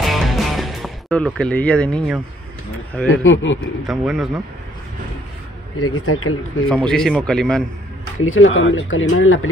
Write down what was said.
Lo que leía de niño. A ver, están buenos, ¿no? Mira, aquí está el famosísimo Kalimán. Que le hizo la Kalimán en la película.